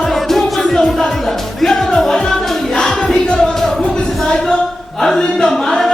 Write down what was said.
ಭೂಕುಸಿತ ಉಂಟಾಗ್ತದೆ. ಕೇರಳದ ವಯನಾಡಲ್ಲಿ ಯಾಕೆ ಭೀಕರವಾದ ಭೂಕುಸಿತ ಆಯಿತು? ಅಲ್ಲಿದ್ದ.